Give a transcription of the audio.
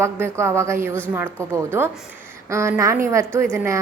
ಬೇಕೋ ಆವಾಗ ಯೂಸ್ ಮಾಡ್ಕೋಬೋದು. ನಾನಿವತ್ತು ಇದನ್ನು.